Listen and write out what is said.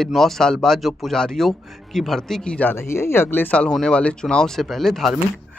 9 साल बाद जो पुजारियों की भर्ती की जा रही है, ये अगले साल होने वाले चुनाव से पहले धार्मिक